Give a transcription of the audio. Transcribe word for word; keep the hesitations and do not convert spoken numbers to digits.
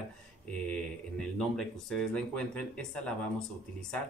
eh, en el nombre que ustedes la encuentren. Esta la vamos a utilizar.